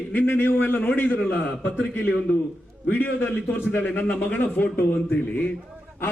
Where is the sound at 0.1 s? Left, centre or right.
Left.